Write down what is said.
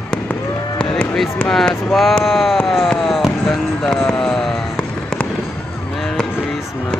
Merry Christmas! Wow! Ang ganda. Merry Christmas.